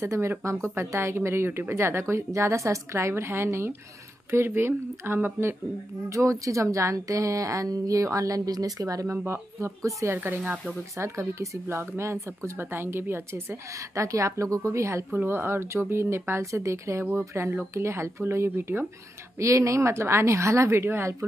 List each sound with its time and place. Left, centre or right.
0.0 s a woman's voice: right
6.0 s a woman's voice: right
9.0 s a woman's voice: right
9.8 s a woman's voice: right
10.1 s speech: right
11.0 s a woman's voice: right
12.5 s a woman's voice: right
15.1 s a woman's voice: right
17.5 s a woman's voice: right
19.4 s a woman's voice: right